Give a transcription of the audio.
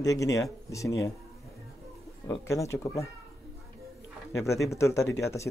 Dia gini ya, di sini ya. Oke lah, cukup lah. Ya berarti betul tadi di atas.